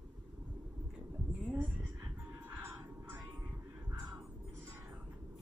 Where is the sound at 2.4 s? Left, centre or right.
Right.